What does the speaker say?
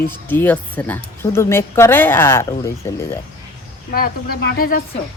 বৃষ্টি হচ্ছে না, শুধু মেঘ করে আর উড়ে চলে যায়। মা, তোমরা মাঠে যাচ্ছ?